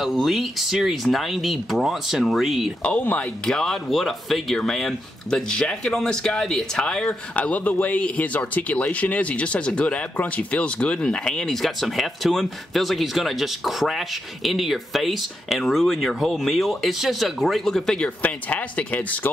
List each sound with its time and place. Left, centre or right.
0.0 s speech: centre
2.8 s speech: centre
3.4 s speech: centre
18.2 s speech: centre